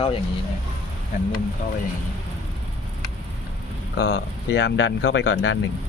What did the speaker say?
เข้าอย่างนี้นะหันมุมเข้าไปอย่างนี้ ก็พยายามดันเข้าไปก่อนด้านหนึ่ง